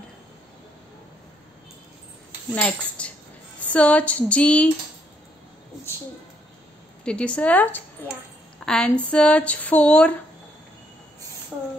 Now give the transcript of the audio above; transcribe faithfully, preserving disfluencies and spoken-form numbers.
Next, search G. G. Did you search? Yeah. And search four. Four.